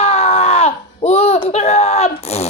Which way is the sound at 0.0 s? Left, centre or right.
Left.